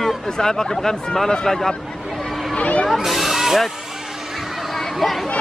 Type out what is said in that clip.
Ist einfach gebremst, die machen das gleich ab. Jetzt.